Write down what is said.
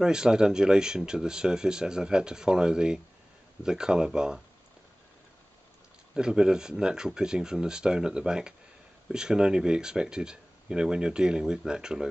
Very slight undulation to the surface as I've had to follow the colour bar. A little bit of natural pitting from the stone at the back, which can only be expected, you know, when you're dealing with natural